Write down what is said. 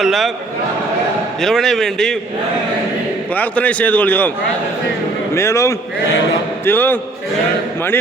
இறைவனை வேண்டி பிரார்த்தனை செய்து கொள்கிறோம். மேலும் திரு மணி.